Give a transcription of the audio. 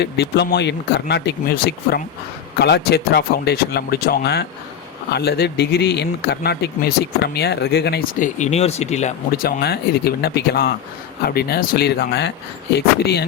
Diploma in Carnatic music from Kalakshetra ஃபவுண்டேஷனில் முடித்தவங்க அல்லது degree in Carnatic music from a recognised யூனிவர்சிட்டியில் முடித்தவங்க இதுக்கு விண்ணப்பிக்கலாம் அப்படின்னு சொல்லியிருக்காங்க. எக்ஸ்பீரியன்ஸ்.